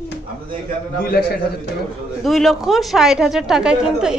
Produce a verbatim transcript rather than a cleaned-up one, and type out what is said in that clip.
দুই লাখ ষাট হাজার টাকা। দুই লক্ষ ষাট হাজার টাকায় কিন্তু।